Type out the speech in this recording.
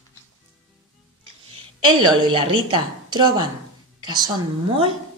El Lolo i la Rita troben que són molt.